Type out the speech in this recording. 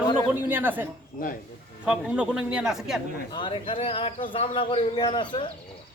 অন্য কোন ইউনিয়ন আছে? সব অন্য কোন ইউনিয়ন আছে কি আর? আর এখানে আর একটা জামনগর ইউনিয়ন আছে।